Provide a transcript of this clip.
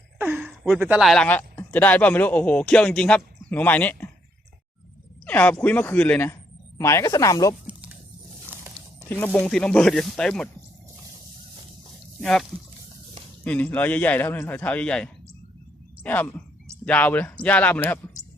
วุดไปตะหลายหลังละจะได้เปล่าไม่รู้โอ้โหเขี้ยวจริงๆครับหนูใหม่นี้ เนี่ยครับคุยเมื่อคืนเลยนะหมายก็สนามรบ ทิ้งระบงทิ้งระเบิดอย่างเต็มหมด นี่ครับ นี่รอยใหญ่ๆนะครับนี่รอยเท้าใหญ่ๆ เนี่ยครับยาวไปเลยหญ้าราบหมดเลยครับ